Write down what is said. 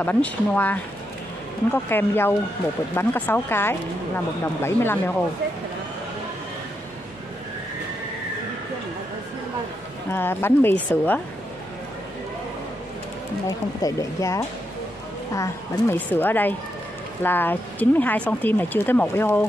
Bánh chinois, bánh có kem dâu, một bịch bánh có 6 cái là 1 đồng 75 euro. Bánh mì sữa, đây không có thể để giá. Bánh mì sữa ở đây là 92 cm là chưa tới 1 euro.